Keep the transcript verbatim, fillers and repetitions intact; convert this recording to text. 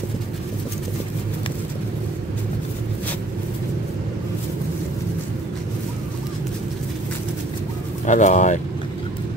Đó rồi.